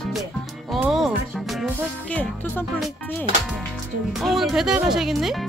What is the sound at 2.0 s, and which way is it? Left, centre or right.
Speech, left.